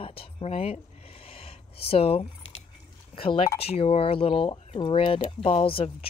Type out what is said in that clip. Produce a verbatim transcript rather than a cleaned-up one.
Right? So collect your little red balls of